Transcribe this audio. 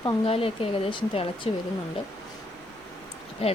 പൊങ്കാലയൊക്കെ ഏകദേശം തിളച്ച് വരുന്നുണ്ട്. അപ്പോൾ.